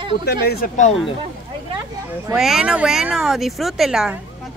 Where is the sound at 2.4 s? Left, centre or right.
Centre.